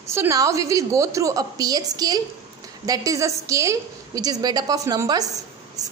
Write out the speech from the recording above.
So now we will go through a pH scale, that is a scale which is made up of numbers.